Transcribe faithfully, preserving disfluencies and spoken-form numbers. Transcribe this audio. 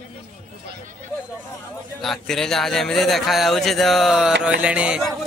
ରାତିରେ ଯାହା ଯେମିତି ଦେଖାଯାଉଛି ତ ରହିଲେଣି।